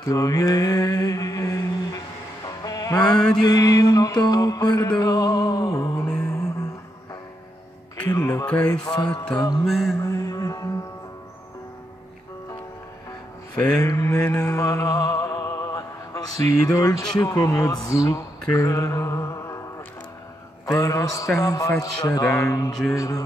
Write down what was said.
Ma Dio nun t' 'o perdona chello che hai fatto a me. Femmena, si' dolce comme 'o zucchero, però sta faccia d'angelo.